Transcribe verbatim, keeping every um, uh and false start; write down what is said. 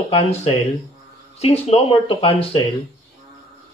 To cancel, since no more to cancel,